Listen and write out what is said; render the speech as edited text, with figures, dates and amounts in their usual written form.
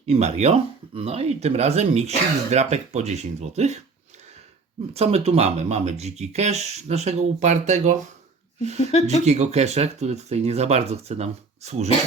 I Mario. No i tym razem miksik z drapek po 10 zł. Co my tu mamy? Mamy dziki cash naszego upartego, dzikiego casha, który tutaj nie za bardzo chce nam służyć.